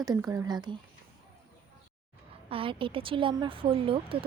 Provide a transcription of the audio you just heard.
নতুন কোনো ভ্লগে। আর এটা ছিল আমার ফুল লুক। তো।